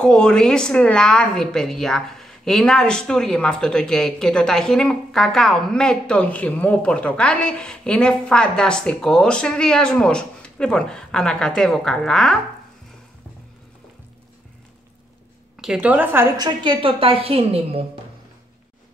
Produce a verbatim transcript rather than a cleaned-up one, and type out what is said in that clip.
Χωρίς λάδι, παιδιά. Είναι αριστούργημα αυτό το κέικ και το ταχίνι κακάο με τον χυμό πορτοκάλι είναι φανταστικός συνδυασμός. Λοιπόν, ανακατεύω καλά. Και τώρα θα ρίξω και το ταχίνι μου.